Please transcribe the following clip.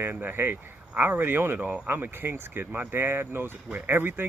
That, hey, I already own it all. I'm a king's kid. My dad knows where everything